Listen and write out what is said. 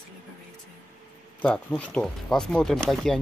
Так, ну что, посмотрим, какие они.